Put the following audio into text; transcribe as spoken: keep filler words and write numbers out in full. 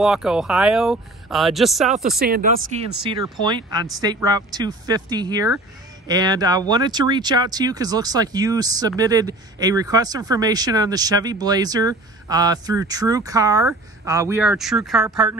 Ohio, uh, just south of Sandusky and Cedar Point on State Route two fifty here. And I wanted to reach out to you because it looks like you submitted a request information on the Chevy Blazer uh, through TrueCar. Uh, we are a TrueCar partner.